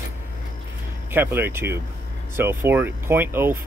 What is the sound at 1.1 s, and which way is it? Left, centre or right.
Speech, centre.